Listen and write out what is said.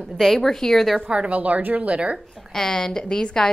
They were here, they're part of a larger litter, and these guys